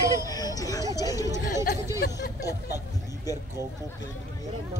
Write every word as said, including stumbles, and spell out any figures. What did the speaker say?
O pag-deliver ko po kay.